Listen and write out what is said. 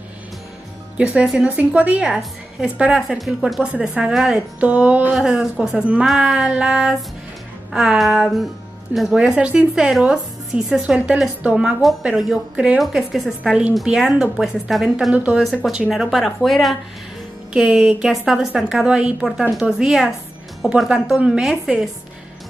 Yo estoy haciendo 5 días. Es para hacer que el cuerpo se deshaga de todas esas cosas malas. Les voy a ser sinceros, sí se suelta el estómago, pero yo creo que es que se está limpiando, pues se está aventando todo ese cochinero para afuera que ha estado estancado ahí por tantos días o por tantos meses.